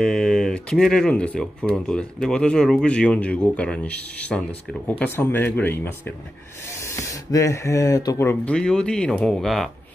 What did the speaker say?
決めれるんですよ、フロントで。で、私は6時45からにしたんですけど、他3名ぐらいいますけどね。で、これ VOD の方が、